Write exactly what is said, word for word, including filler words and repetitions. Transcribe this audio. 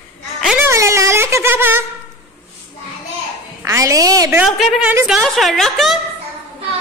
أنا ولا اللي علاء كتبها؟ علاء. برافو. Clap your hands. اتناشر رقم.